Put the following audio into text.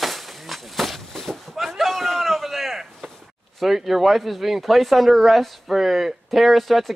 What's going on over there? So your wife is being placed under arrest for terrorist threats.